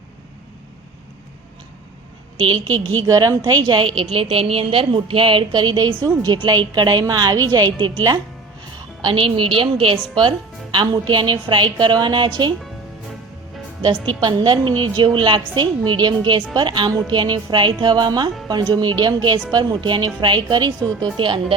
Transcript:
તેલ કે ઘી ગરમ થઈ જાય એટલે તેની અંદર મુઠિયા એડ કરી દઈશું, જેટલા એક કઢાઈમાં આવી જાય તેટલા. અને મીડિયમ ગેસ પર આ મુઠિયાને ફ્રાય કરવાના છે. 10થી 15 મિનિટ જેવું લાગશે મીડિયમ ગેસ પર આ મુઠિયાને ફ્રાય થવામાં. પણ જો મીડિયમ ગેસ પર મુઠિયાને ફ્રાય કરીશું તો તે અંદર